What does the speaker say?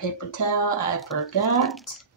Paper towel, I forgot.